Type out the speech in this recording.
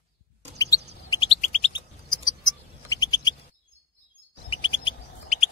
(no speech)